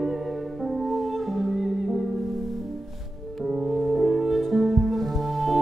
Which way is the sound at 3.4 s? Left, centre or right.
Centre.